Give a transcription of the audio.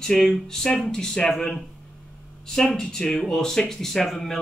2, 77, 72 or 67 mm.